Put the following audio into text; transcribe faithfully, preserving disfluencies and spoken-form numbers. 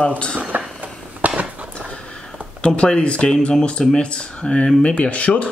Don't play these games, I must admit. Um, maybe I should.